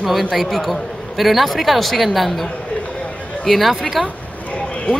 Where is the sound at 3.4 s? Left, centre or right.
Centre.